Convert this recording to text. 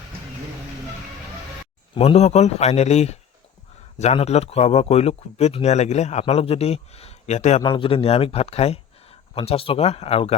বন্ধুসকল, ফাইনেলি জান হোটেলত খোৱা বোৱা কৰিলোঁ, খুবেই ধুনীয়া লাগিলে। আপোনালোক যদি ইয়াতে নিৰামিষ ভাত খায়, 50 টকা আৰু।